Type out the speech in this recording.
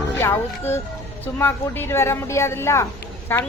அவுத்து சும்மா கூட்டிகிட்டு வர முடியாதுல்ல.